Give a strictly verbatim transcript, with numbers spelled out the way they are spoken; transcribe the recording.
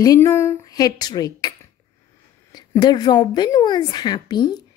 Lino Hetrick. The robin was happy.